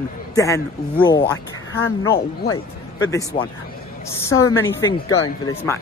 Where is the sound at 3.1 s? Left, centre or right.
Centre.